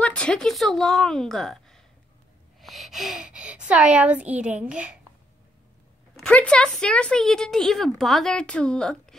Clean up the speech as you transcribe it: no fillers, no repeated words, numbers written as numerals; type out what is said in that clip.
What took you so long? Sorry, I was eating. Princess, seriously, you didn't even bother to look.